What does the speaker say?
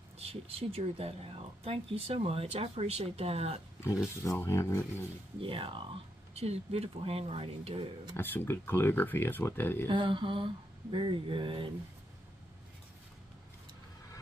She drew that out. Thank you so much. I appreciate that. Yeah, this is all handwritten. Yeah. She has beautiful handwriting, too. That's some good calligraphy, that's what that is. Uh-huh. Very good.